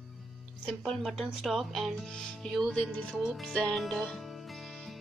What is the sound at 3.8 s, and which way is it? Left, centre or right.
Speech, centre.